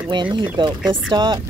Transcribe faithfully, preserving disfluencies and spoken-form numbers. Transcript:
When he built this dock.